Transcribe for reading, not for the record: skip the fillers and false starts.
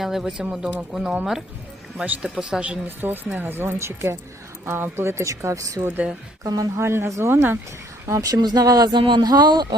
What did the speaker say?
В цьому домику номер. Бачите, посаджені сосни, газончики, плиточка всюди. Така мангальна зона. В общем, узнавала за мангал.